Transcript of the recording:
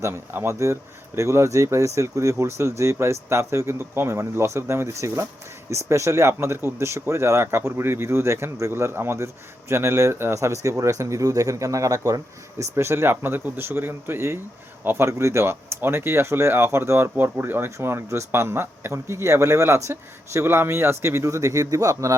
দামে। আমাদের রেগুলার যেই প্রাইসে সেল করি, হোলসেল যেই প্রাইস তার থেকেও কিন্তু কমে, মানে লসের দামে দিচ্ছি এগুলো। স্পেশালি আপনাদেরকে উদ্দেশ্য করে, যারা কাপড় বিডির ভিডিও দেখেন রেগুলার, আমাদের চ্যানেলে সার্ভিস কে পরে রাখছেন, ভিডিও দেখেন, কেনাকাটা করেন, স্পেশালি আপনাদেরকে উদ্দেশ্য করে কিন্তু এই অফারগুলি দেওয়া। অনেকেই আসলে অফার দেওয়ার পর পর অনেক সময় অনেক ড্রেস পান না। এখন কি কি অ্যাভেলেবেল আছে সেগুলো আমি আজকে ভিডিওতে দেখিয়ে দিব, আপনারা।